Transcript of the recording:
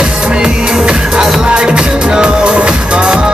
Me, I'd like to know.